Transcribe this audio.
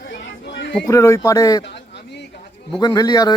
পুকুরের ওই পারে বুগেনভেলিয়া।